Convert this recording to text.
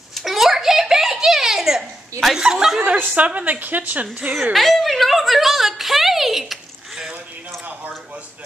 More gay bacon! I told you there's some in the kitchen too. I didn't even know it was on the cake! Kayla, do you know how hard it was to